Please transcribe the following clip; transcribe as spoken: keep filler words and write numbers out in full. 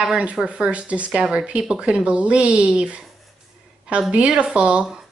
Caverns were first discovered. People couldn't believe how beautiful.